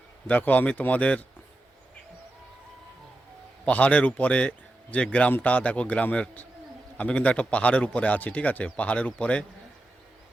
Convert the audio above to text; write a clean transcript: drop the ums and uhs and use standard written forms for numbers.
দেখো আমি তোমাদের পাহাড়ের উপরে যে গ্রামটা, দেখো গ্রামের, আমি কিন্তু একটা পাহাড়ের উপরে আছি, ঠিক আছে? পাহাড়ের উপরে।